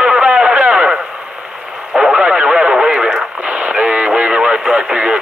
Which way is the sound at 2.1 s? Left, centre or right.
Right.